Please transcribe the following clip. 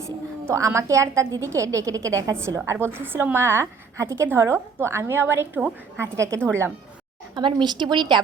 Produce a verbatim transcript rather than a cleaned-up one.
তো আমাকে আর তার দিদিকে ডেকে ডেকে দেখাচ্ছিল আর বলতেছিল, মা হাতিকে ধরো। তো আমিও আবার একটু হাতিটাকে ধরলাম। আমার মিষ্টি বুড়িটা।